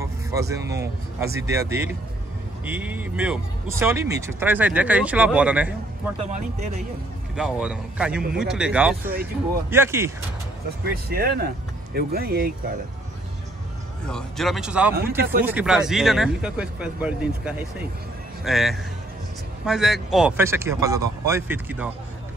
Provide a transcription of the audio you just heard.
Fazendo as ideias dele. E, meu, o céu é o limite. Traz a ideia que a gente elabora, né? Tem um porta-mala inteiro aí, ó. Que da hora, mano. Carrinho muito legal. Aí de boa. E aqui? Essas persianas eu ganhei, cara. Eu geralmente usava muito em Fusca em Brasília, né? A única coisa que faz barulho dentro desse carro é isso aí. É. Mas é, ó, fecha aqui, rapaziada, ó. Ó o efeito que dá, ó.